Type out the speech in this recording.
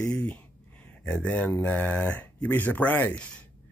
And then you'd be surprised.